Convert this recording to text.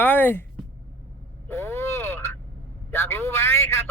โอ้ อยากรู้ไหมค่า